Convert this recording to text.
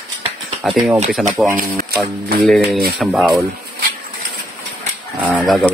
Ating umpisa na po ang paglilinis ng baol. Gagawin.